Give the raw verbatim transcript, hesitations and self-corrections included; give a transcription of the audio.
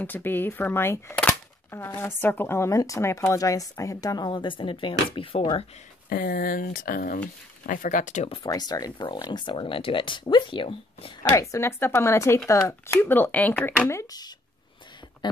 To be for my uh, circle element, and I apologize, I had done all of this in advance before, and um, I forgot to do it before I started rolling, so we're gonna do it with you. All right, so next up I'm gonna take the cute little anchor image, and